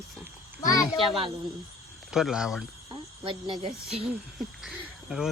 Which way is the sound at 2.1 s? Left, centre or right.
Centre.